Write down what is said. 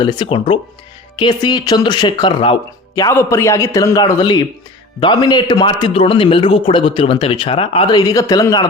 ಬದಲಿಸಿಕೊಂಡ್ರು. KC Chandrashekhar Rao ಯಾವ ಪರಿಯಾಗಿ ತೆಲಂಗಾಣದಲ್ಲಿ dominate ಮಾಡ್ತಿದ್ರು ಅನ್ನೋದು ನಿಮ್ಮೆಲ್ಲರಿಗೂ ಕೂಡ ಗೊತ್ತಿರುವಂಥ ವಿಚಾರ. ಆದರೆ ಇದೀಗ ತೆಲಂಗಾಣದ